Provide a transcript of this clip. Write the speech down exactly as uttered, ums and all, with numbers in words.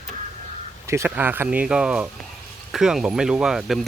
ที แซด อาร์ คันนี้ก็ เครื่องผมไม่รู้ว่าเดิม